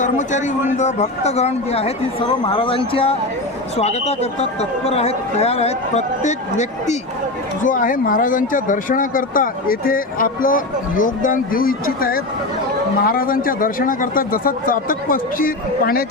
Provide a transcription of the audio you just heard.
कर्मचारी वृंद, भक्तगण जे आहेत, हे सर्व महाराजांच्या स्वागताकरता तत्पर आहेत, तयार आहेत. प्रत्येक व्यक्ती जो आहे महाराजांच्या दर्शनाकरता येथे आपलं योगदान देऊ इच्छित आहेत. महाराजांच्या दर्शनाकरता जसं चातक पक्षी पाण्याच्या.